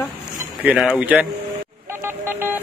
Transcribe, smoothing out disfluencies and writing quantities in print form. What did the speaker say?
Okay, nak hujan.